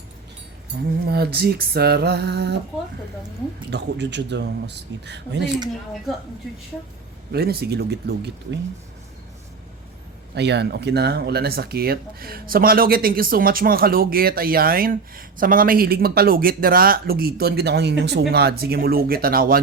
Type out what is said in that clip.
Ang magic sarap. Ako ato lang no. Dako jud siya daw, as in. Ay, Ay, nilaga jud siya. Ayun, sige, lugit-lugit, uy. Ayan, okay na. Wala na sakit. Sa mga lugit, thank you so much mga kalugit. Ayan. Sa mga mahilig magpalugit, dira, lugiton, gud ako ninyong sungad. Sige mo lugit, tanawan.